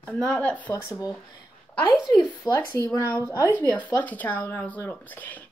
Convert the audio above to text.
I'm not that flexible. I used to be flexy when I used to be a flexy child when I was little. I'm just kidding.